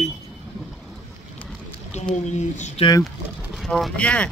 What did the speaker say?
Done what we need to do. And yeah.